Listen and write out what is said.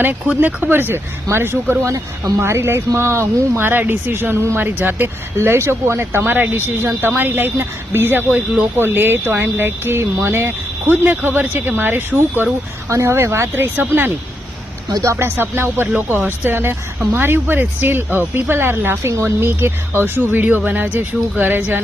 મને ખુદને ખબર છે મારે શું કરવું અને મારી લાઈફમાં હું મારા ડિસિઝન હું મારી જાતે લઈ શકું અને તમારા ડિસિઝન તમારી લાઈફના બીજા કોઈક લોકો લે તો આઈ એમ લાઈક કે મને ખુદને ખબર છે કે મારે શું કરવું. અને હવે વાત રહી સપનાની, તો આપણા સપના ઉપર લોકો હસશે અને મારી ઉપર still people are laughing on me કે શું વિડીયો બનાવે છે, શું કરે છે.